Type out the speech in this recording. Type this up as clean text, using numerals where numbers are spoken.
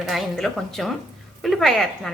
ఇందులో కొంచెం ఉల్లిపాయ వేస్తున్నాను.